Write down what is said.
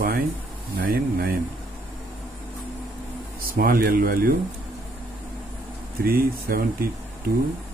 0.99. Small l value 372.